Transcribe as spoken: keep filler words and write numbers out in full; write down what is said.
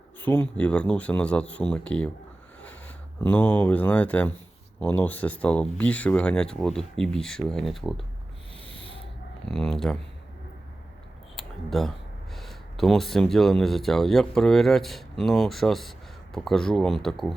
Сум і вернувся назад в Суми, Київ. Ну, ви знаєте, воно все стало більше виганять воду і більше виганять воду. М, Да. Да. Тому з цим ділом не затягую. Як перевіряти? Ну, зараз покажу вам таку.